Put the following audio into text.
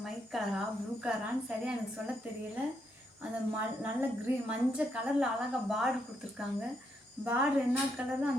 Mic கலரா blue கலரான்னு சரியாக எனக்கு சொல்ல தெரியல. அந்த நல்ல க்ரீன் மஞ்சள் கலரில் அழகாக பார்டர் கொடுத்துருக்காங்க. பார்டர் என்ன கலரில்?